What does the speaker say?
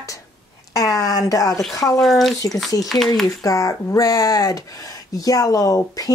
And the colors, you can see here you've got red, yellow, pink.